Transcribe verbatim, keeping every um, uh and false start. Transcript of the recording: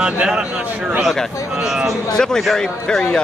Uh, that I'm not sure of. Okay. Um, It's definitely very, very. Uh,